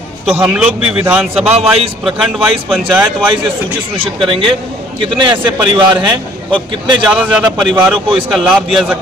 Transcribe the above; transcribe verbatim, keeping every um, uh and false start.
तो हम लोग भी विधानसभा वाइज, प्रखंड वाइज, पंचायत वाइज ये सूची सुनिश्चित करेंगे कितने ऐसे परिवार हैं और कितने ज़्यादा से ज़्यादा परिवारों को इसका लाभ दिया जा सकता।